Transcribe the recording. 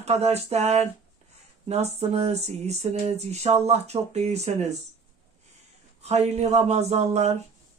Arkadaşlar, nasılsınız? İyisiniz? İnşallah çok iyisiniz. Hayırlı Ramazanlar.